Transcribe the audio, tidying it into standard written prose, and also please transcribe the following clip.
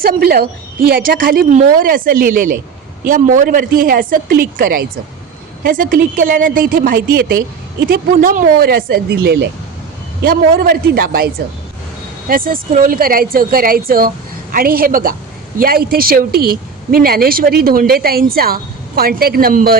संपलं की याच्या खाली मोर असं लिहिलेलं आहे. या मोरवरती हे असं क्लिक करायचं. हे असं क्लिक केल्यानंतर इथे माहिती येते. इथे पुन्हा मोर असं दिलेलं आहे, या मोरवरती दाबायचं. हे असं स्क्रोल करायचं करायचं आणि हे बघा, या इथे शेवटी मी ज्ञानेश्वरी धोंडेताईंचा कॉन्टॅक्ट नंबर.